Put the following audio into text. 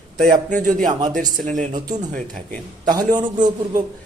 তাই আপনি যদি আমাদের চ্যানেলে নতুন হয়ে থাকেন তাহলে অনুগ্রহপূর্বক